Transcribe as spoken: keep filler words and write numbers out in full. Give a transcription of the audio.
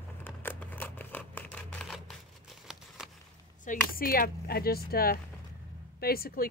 So you see I, I just uh, basically